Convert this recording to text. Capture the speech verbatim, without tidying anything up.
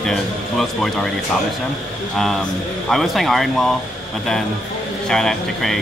The most boards already established them. Um, I was playing Iron Wall, but then shout out to Craig.